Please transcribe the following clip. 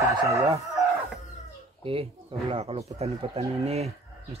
Pigi sawah. Okey, tahulah kalau petani-petani ni mesti